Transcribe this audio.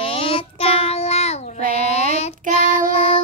Red color, red color.